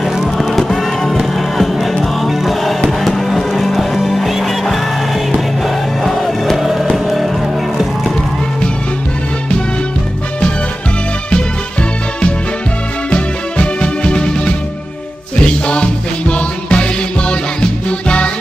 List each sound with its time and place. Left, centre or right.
0.0 s music: centre
3.0 s a sound: centre
3.5 s music: centre
13.1 s music: left